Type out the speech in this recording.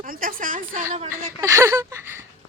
ಅಂತ ಸಾಹಸ ಮಾಡಲಕ್ಕ.